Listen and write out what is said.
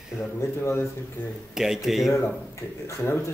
El acné te va a decir que hay que ir. Que generalmente.